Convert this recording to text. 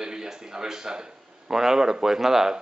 Villastín, a ver si sale. Bueno, Álvaro, pues nada.